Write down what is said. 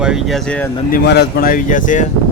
આવી ગયા છે, નંદી મહારાજ પણ આવી ગયા છે.